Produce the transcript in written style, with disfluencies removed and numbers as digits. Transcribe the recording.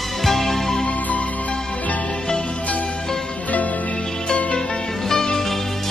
(no speech)